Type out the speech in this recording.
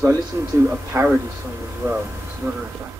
I listened to a parody song as well. I don't know if that.